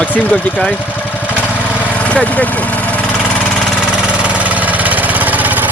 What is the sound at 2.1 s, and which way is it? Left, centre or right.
Speech, centre.